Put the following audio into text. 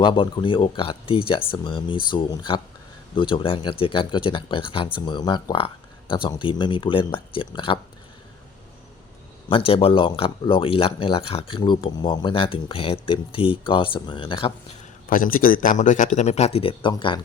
ว่าบอลคู่นี้โอกาสที่จะเสมอมีสูงครับ ดูจากผลงานการเจอกันก็จะหนักไปทางเสมอมากกว่า ทั้งสองทีมไม่มีผู้เล่นบาดเจ็บนะครับ มั่นใจบอลรองครับรองอิรักในราคาครึ่งลูกผมมองไม่น่าถึงแพ้เต็มที่ก็เสมอนะครับ ฝากสมาชิกกดติดตามมาด้วยครับจะได้ไม่พลาดทีเด็ดต้องการ